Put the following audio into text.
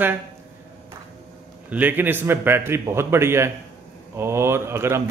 है, लेकिन इसमें बैटरी बहुत बड़ी है। और अगर हम